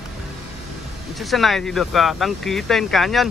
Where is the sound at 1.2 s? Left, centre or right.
Centre.